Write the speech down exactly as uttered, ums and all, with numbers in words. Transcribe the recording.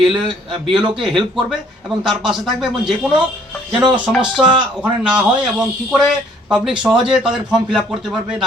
বিএলওকে help করবে এবং তার পাশে থাকবে এবং যে কোনো যেন সমস্যা ওখানে না হয় এবং কি করে পাবলিক সহজে তাদের form fill up করতে পারবে।